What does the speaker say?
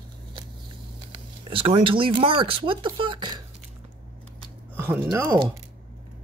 Is going to leave marks. What the fuck? Oh no.